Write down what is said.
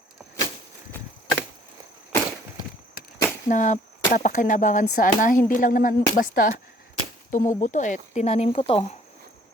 Na papakinabangan sana. Hindi lang naman basta tumubo to eh. Tinanim ko to.